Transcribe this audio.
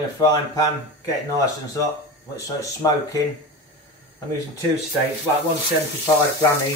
In a frying pan, get it nice and hot, so it's smoking. I'm using two steaks, about 175 gram each.